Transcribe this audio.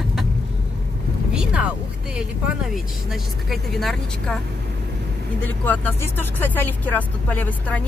Вина, ух ты, Липанович. Значит, какая-то винарничка недалеко от нас. Здесь тоже, кстати, оливки растут по левой стороне.